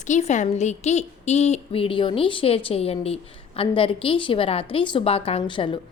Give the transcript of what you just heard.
ఫ్యామిలీకి ఈ వీడియోని షేర్ చేయండి. అందరికీ శివరాత్రి శుభాకాంక్షలు.